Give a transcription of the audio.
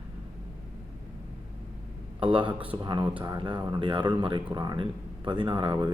அல்லாஹ் சுப்ஹானஹு வ தஆலா அவனுடைய அருள்மறை குர்ஆனில் 16வது.